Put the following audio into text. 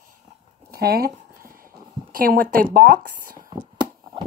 Okay. Came with a box.